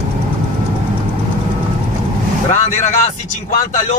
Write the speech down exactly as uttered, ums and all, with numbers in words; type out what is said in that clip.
Grandi ragazzi, cinquanta.